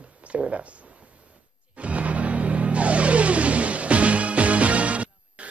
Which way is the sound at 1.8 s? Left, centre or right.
Right.